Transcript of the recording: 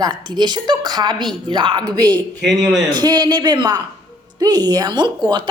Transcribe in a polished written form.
রাত্রিরে এসে তো খাবি, রাখবে। খেয়ে নিও না যেন। খেয়ে নেবে মা, তুই এমন কথা।